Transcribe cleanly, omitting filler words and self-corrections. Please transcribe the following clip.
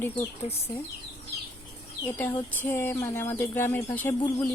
করতেছে। এটা হচ্ছে মানে আমাদের গ্রামের ভাষায় বুলবুলি।